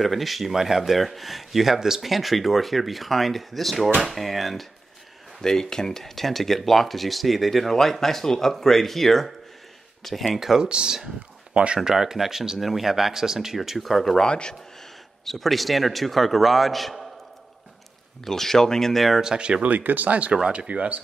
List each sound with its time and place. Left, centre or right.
0.0 s a man's voice: centre
0.6 s speech: centre
0.8 s a man's voice: centre
5.4 s speech: centre
10.2 s speech: centre
10.6 s speech: right
11.9 s speech: centre
13.6 s a man's voice: centre
14.2 s speech: left
15.2 s a man's voice: centre
18.2 s speech: centre
19.2 s speech: right
19.6 s speech: right